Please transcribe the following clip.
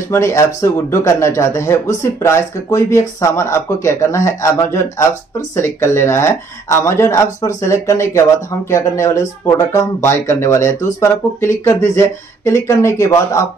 Money app से withdraw करना चाहते हैं उसी प्राइस का कोई भी एक सामान आपको क्या करना है, अमेजन ऐप्स पर सेलेक्ट कर लेना है। अमेजन ऐप्स पर सेलेक्ट करने के बाद हम क्या करने वाले हैं, उस प्रोडक्ट का हम बाय करने वाले हैं। तो उस पर आपको क्लिक कर दीजिए। क्लिक करने के बाद आपको